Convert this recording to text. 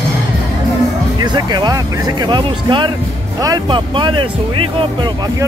Dice que va a buscar al papá de su hijo, pero aquí.